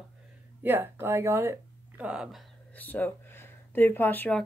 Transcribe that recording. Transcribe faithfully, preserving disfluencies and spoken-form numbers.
Yeah, glad I got it. Um, so David Pastrnak.